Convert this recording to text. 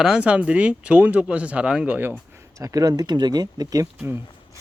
잘하는 사람들이 좋은 조건에서 잘하는 거예요. 자, 그런 느낌적인 느낌.